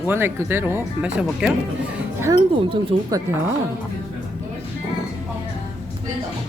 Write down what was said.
원액 그대로 마셔볼게요. 향도 엄청 좋을 것 같아요.